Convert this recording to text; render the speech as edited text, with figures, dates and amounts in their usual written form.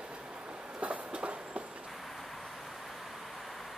(no speech)